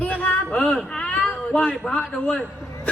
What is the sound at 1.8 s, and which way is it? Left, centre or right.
Speech, centre.